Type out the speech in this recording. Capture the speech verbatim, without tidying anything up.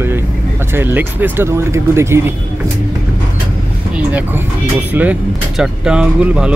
যাই। আচ্ছা, এই লেগ স্পেসটা তোমাদেরকে একটু দেখিয়ে দিই। এই দেখো, বসলে চারটা আঙুল ভালো।